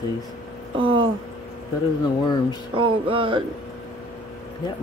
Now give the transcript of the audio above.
These. Oh. Better than the worms. Oh, God. Yep.